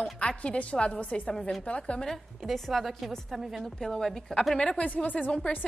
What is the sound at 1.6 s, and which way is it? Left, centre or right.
Speech, left.